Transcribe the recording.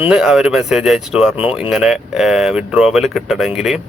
അന്ന് അവർ മെസ്സേജ് അയച്ചിട്ട് പറഞ്ഞു, ഇങ്ങനെ വിഡ്രോവൽ കിട്ടണമെങ്കിൽ